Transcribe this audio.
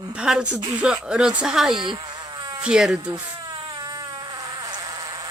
Bardzo dużo rodzajów pierdów.